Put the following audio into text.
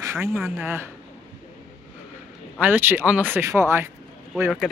Hangman there. I literally honestly thought we were going